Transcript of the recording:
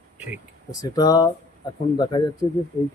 ঠিক। তো সেটা এখন দেখা যাচ্ছে যে এই।